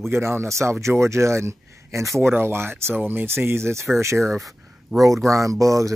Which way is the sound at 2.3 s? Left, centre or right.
Right.